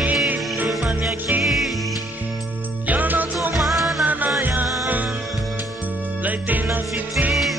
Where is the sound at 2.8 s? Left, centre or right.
Right.